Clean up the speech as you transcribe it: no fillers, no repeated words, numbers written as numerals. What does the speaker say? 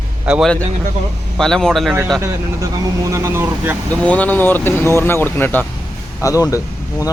അതുപോലെ പല മോഡലുണ്ട് കേട്ടോ. വരുന്നുണ്ട്. ഇതൊക്കെ ആകുമ്പോൾ മൂന്നെണ്ണം 100 റുപ്യ. ഇത് മൂന്നെണ്ണം 100-നാ കൊടുക്കണം കേട്ടോ. അതുകൊണ്ട്.